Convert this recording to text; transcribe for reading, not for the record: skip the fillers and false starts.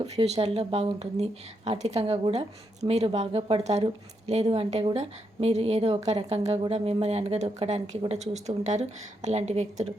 ఫ్యూచర్లో బాగుంటుంది. ఆర్థికంగా కూడా మీరు బాగుపడతారు. లేదు అంటే కూడా మీరు ఏదో ఒక రకంగా కూడా మిమ్మల్ని అణగదొక్కడానికి కూడా చూస్తూ ఉంటారు అలాంటి వ్యక్తులు.